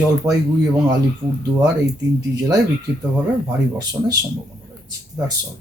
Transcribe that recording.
জলপাইগুড়ি এবং আলিপুরদুয়ার এই তিনটি জেলায় বিক্ষিপ্তভাবে ভারী বর্ষণের সম্ভাবনা রয়েছে। That's all.